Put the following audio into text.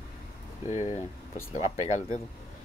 Pues le va a pegar el dedo.